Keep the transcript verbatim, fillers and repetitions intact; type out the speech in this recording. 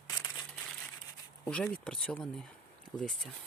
Уже відпрацьоване листя.